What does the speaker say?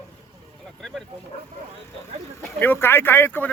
ನೀವು ಕಾಯಿ ಕಾಯಿ ಎತ್ಕೊಂಡ್.